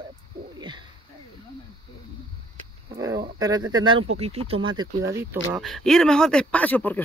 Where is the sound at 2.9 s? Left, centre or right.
Centre.